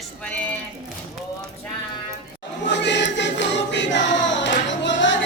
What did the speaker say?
ఓం శాంతి.